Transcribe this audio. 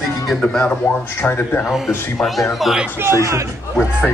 Sneaking into Madame Wong's Chinatown to see my band Burning Sensations with.